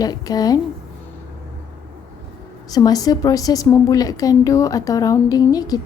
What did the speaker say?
Bulatkan. Semasa proses membulatkan dough atau rounding ni, kita